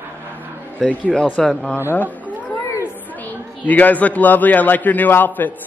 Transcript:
Thank you, Elsa and Anna. Of course. Thank you. You guys look lovely. I like your new outfits.